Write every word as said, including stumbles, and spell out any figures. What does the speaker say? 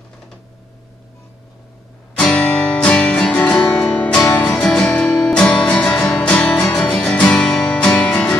(no speech)